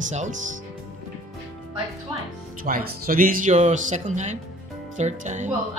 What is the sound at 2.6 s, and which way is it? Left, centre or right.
Speech, right.